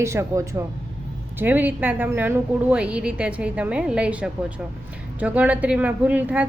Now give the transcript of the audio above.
શકો છો. જેવી રીતના તમને અનુકૂળ હોય એ રીતે છે એ તમે લઈ શકો છો. જો ગણતરીમાં ભૂલ થતી.